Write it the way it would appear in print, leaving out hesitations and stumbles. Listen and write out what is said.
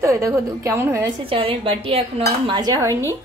তো দেখো কেমন হয়ে আছে চালের বাটি, এখনো মাজা হয়নি।